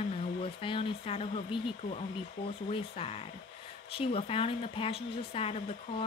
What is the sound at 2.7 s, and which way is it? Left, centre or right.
A woman's voice, left.